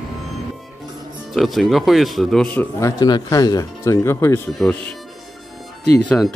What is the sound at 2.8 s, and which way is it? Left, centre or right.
Speech, left.